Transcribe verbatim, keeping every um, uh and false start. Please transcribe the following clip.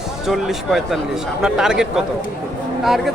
চল্লিশ পঁয়তাল্লিশ। আপনার টার্গেট কত? টার্গেট।